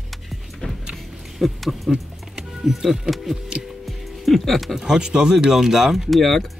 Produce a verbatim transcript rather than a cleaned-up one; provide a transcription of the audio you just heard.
Choć to wygląda Jak?